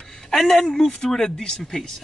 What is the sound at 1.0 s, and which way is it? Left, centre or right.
Speech, centre.